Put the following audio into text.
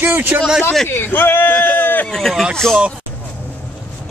Gooch, I'm lucky. Oh, I got.